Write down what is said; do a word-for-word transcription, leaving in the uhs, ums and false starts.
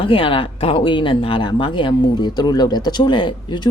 မခင်ကခေါင်းအေးနဲ့နားတာမခင်ကမူတွေသူတို့လုပ်တယ်တချို့လည်း YouTube.